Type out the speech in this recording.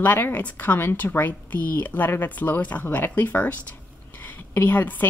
Letter, it's common to write the letter that's lowest alphabetically first. If you have the same